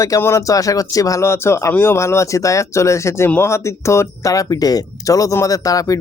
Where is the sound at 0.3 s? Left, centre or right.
Left.